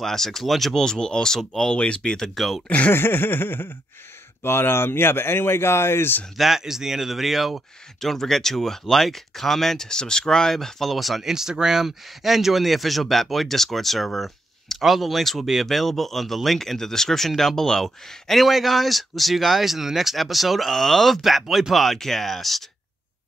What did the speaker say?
Classics. Lunchables will also always be the GOAT. But, yeah, but anyway, guys, that is the end of the video. Don't forget to like, comment, subscribe, follow us on Instagram, and join the official Batboy Discord server. All the links will be available on the link in the description down below. Anyway, guys, we'll see you guys in the next episode of Batboy Podcast.